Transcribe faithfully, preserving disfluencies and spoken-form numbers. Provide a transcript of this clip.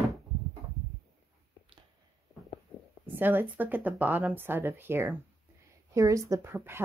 So let's look at the bottom side of here. Here is the propeller.